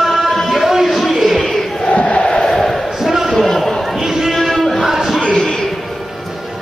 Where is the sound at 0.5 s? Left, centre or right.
Centre.